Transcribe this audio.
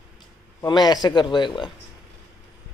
Mummy ऐसे कर दो एक बार।